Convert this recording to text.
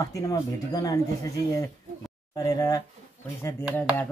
अस्ति नै म भेटिकन अनि त्यसपछि गरेर पैसा दिएर गएको।